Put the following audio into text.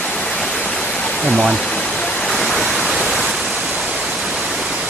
Never mind.